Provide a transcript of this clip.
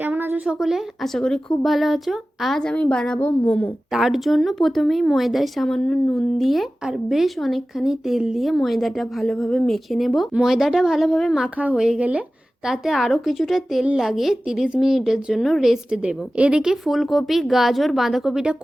কেমন আছো সকলে? আশা করি খুব ভালো আছো। আজ আমি বানাবো মোমো। তার জন্য প্রথমেই ময়দায় সামান্য নুন দিয়ে আর বেশ অনেকখানি তেল দিয়ে ময়দাটা ভালোভাবে মেখে নেব। ময়দাটা ভালোভাবে মাখা হয়ে গেলে তাতে আরও কিছুটা তেল লাগিয়ে 30 মিনিটের জন্য রেস্ট দেব। এদিকে ফুলকপি, গাজর, বাঁধাকপিটা।